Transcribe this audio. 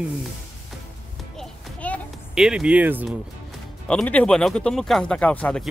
Ele mesmo. Ó, não me derruba não, que eu tô no carro da calçada aqui.